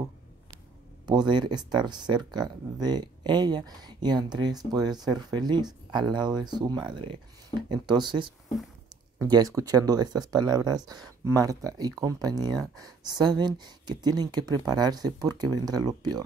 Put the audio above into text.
Poder estar cerca de ella y Andrés poder ser feliz al lado de su madre. Entonces, ya escuchando estas palabras, Marta y compañía saben que tienen que prepararse porque vendrá lo peor.